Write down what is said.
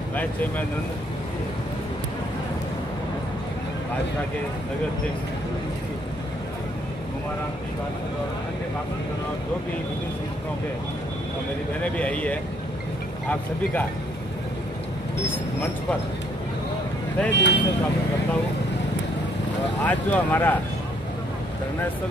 Vice chairman Narendra, Bhajpa के नगर अध्यक्ष कुमाराम जी और अन्य पार्षदगण और जो भी विभिन्न संगठनों के और मेरी बहनें भी आई है, आप सभी का इस मंच पर तहे दिल से स्वागत करता हूँ। और आज जो हमारा धरना स्थल।